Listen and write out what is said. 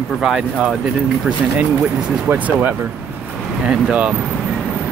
Provide, they didn't present any witnesses whatsoever, and.